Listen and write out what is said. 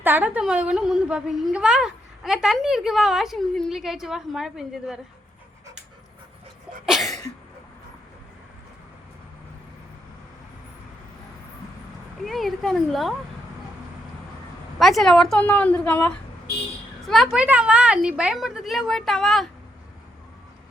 தடத்தை முத கொண்டு முந்து பார்ப்பீங்க. இங்கே வா, அங்கே தண்ணி இருக்கு, வா. Washing machine league ஆயிடுச்சு, வா. மழை பெஞ்சது வேறு. ஏன் இருக்கானுங்களா? வா சல, ஒருத்தன் தான் வந்திருக்கான், வா. வா, போயிட்டான் வா. நீ பயப்படுறதுலேயே போயிட்டான், வா.